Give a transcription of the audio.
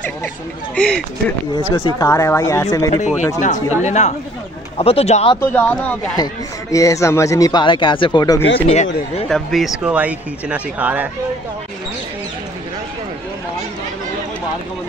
ये इसको सिखा रहा है भाई ऐसे मेरी फोटो खींची लेना। अब तो जा ना। ये समझ नहीं पा रहा कैसे फोटो खींचनी है, तब भी इसको भाई खींचना सिखा रहा है।